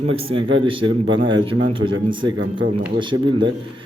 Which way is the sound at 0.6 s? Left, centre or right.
Centre.